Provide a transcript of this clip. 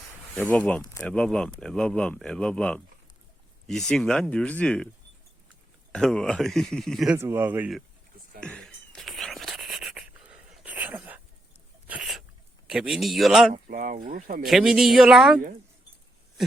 E babam, e babam, e babam, e babam. Yesin lan dürzü. Nasıl bakıyor? Tut. Tut. Kemiğini yiyor lan. Kemiğini yiyor lan.